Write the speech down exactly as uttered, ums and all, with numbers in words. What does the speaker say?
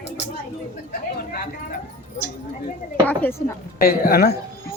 అన్న.